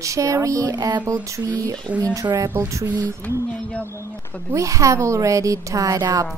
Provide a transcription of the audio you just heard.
Cherry apple tree, winter apple tree. We have already tied up.